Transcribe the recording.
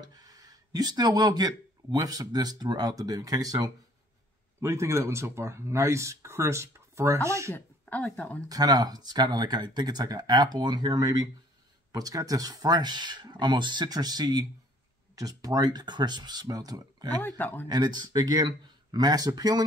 You still will get whiffs of this throughout the day, okay? So what do you think of that one so far? Nice, crisp, fresh. I like it. I like that one. Kind of, it's got like, I think it's like an apple in here maybe, but it's got this fresh, almost citrusy, just bright, crisp smell to it. Okay? I like that one. And it's, again, mass appealing.